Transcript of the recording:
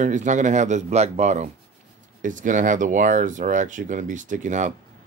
It's not going to have this black bottom. It's going to have the wires are actually going to be sticking out.